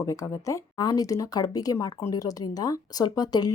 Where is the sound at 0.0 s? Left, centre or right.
Centre.